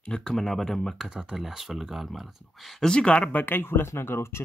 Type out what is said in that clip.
ሕክምና በደንብ መከታተል ያስፈልጋል ማለት ነው። እዚህ ጋር በቀይ ሁለት ነገሮችን